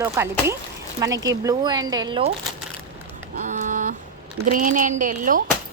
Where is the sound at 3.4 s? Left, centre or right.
Right.